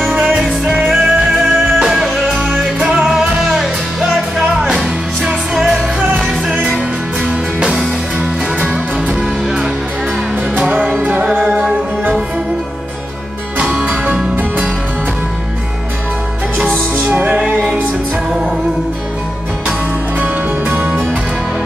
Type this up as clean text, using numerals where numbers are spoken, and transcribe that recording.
Erase it like I just went crazy. I learned nothing. I just changed the tone.